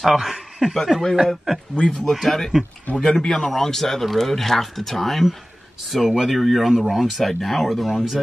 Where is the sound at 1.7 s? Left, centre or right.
Centre.